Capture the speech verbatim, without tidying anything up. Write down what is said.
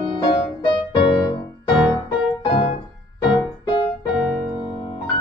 (no speech)